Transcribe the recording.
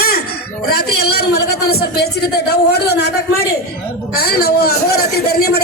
ರಾತ್ರಿ ಎಲ್ಲಾರು ಮಲಗತನ ಸ್ವಲ್ಪ ಎಚ್ಚರಿದ್ದ ಡವ್ ಹೊಡೆದು ನಾಟಕ ಮಾಡಿ ನಾವು ಅಹೋರಾತ್ರಿ ಧರಣಿ ಮಾಡಿ.